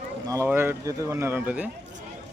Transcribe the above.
41కి అయితే కొన్నారంట ఇది.